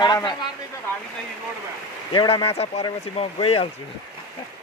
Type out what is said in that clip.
एउटा माछा परेपछि म गइहाल्छु।